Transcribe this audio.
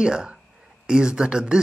Here is that at this